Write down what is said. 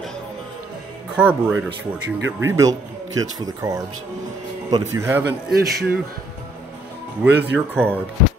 carburetors for it. You can get rebuilt kits for the carbs, but if you have an issue with your carb,